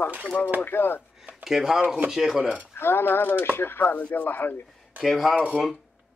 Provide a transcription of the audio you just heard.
ورحمة الله وبركاته. كيف حالكم شيخنا؟ هلا هلا الشيخ خالد، يلا حبيبي. كيف حالكم؟